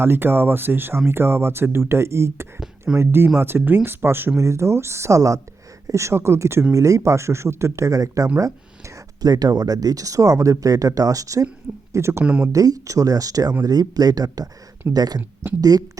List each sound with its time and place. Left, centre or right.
0.0 s speech: right
4.4 s speech: right
7.9 s speech: right
9.2 s speech: right
11.9 s speech: right
12.2 s speech: centre
12.5 s speech: right